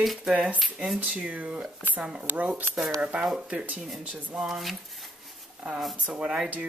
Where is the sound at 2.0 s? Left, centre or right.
Centre.